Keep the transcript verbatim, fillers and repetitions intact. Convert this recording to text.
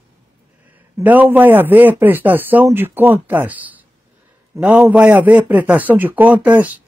Não vai haver prestação de contas. Não vai haver prestação de contas.